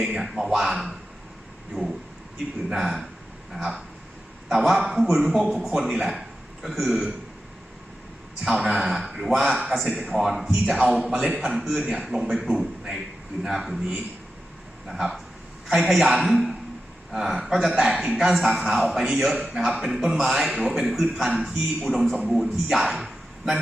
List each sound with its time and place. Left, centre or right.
0.2 s a man's voice: centre
8.7 s a man's voice: centre
23.0 s a sound: centre